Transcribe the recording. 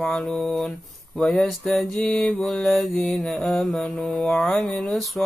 يفعلون. ويستجيب الذين آمنوا وعملوا.